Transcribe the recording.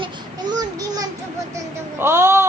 মুরগি মাংস পছন্দ করি। ও।